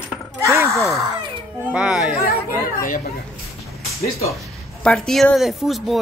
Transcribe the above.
5. Vaya. De allá para acá. ¿Listo? Partido de fútbol.